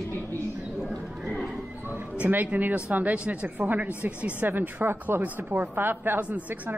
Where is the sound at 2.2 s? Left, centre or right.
Right.